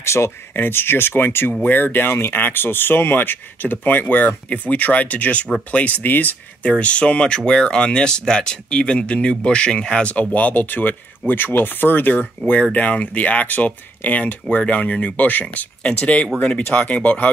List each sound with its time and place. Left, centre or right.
0.0 s speech: left
0.6 s speech: left
4.3 s speech: left
6.6 s speech: left
10.3 s speech: left